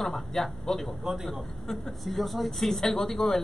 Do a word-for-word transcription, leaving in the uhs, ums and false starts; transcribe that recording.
Nomás, ya, gótico. Gótico. Si yo soy... Sin ser gótico de verdad.